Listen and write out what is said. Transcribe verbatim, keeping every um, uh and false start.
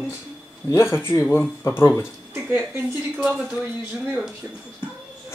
Я хочу его попробовать. Такая антиреклама твоей жены вообще просто.